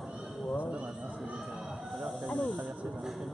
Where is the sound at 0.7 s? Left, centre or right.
Right.